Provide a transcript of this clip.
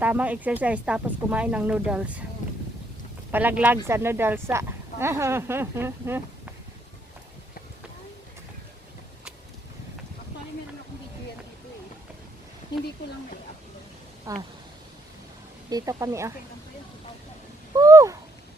Tamang exercise tapos kumain ng noodles. Palaglag sa noodles. Actually, meron akong video yan dito eh. Hindi ko lang na-upload. Ah. Dito kami ah. Woo!